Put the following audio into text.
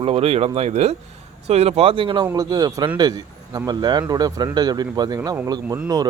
உள்ள ஒரு இடம் தான் இது. ஸோ இதில் பார்த்தீங்கன்னா உங்களுக்கு ஃப்ரண்டேஜ், நம்ம லேண்டோட ஃப்ரண்டேஜ் அப்படின்னு பார்த்தீங்கன்னா உங்களுக்கு 300.